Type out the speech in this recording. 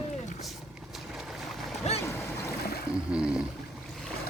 อื้อหือ